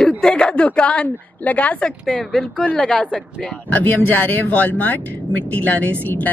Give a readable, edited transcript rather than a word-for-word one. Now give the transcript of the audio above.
जूते का दुकान लगा सकते हैं, बिल्कुल लगा सकते हैं। अभी हम जा रहे हैं वॉलमार्ट मिट्टी लाने, सीड लाने।